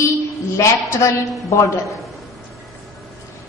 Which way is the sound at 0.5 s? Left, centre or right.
Left.